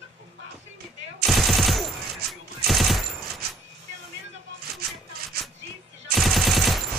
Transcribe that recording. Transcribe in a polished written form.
O passo me deu. Pelo menos eu posso consertar o que eu disse já.